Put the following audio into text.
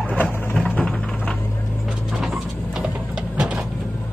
(no speech)